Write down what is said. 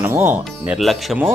మనము నిర్లక్ష్యము.